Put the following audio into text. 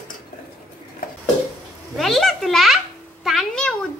வெல்லத்துல தண்ணி ஊற்றி.